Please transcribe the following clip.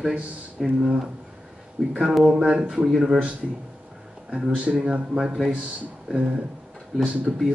Place in, we kind of all met through university, and we were sitting at my place, listening to.